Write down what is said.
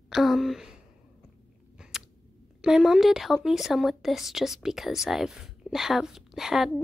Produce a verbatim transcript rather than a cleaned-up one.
Um, my mom did help me some with this just because I've have had.